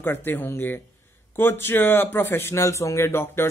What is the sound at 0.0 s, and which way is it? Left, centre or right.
Speech, left.